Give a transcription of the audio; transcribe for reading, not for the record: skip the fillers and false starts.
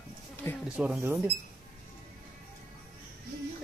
Ada suara ondel-ondel.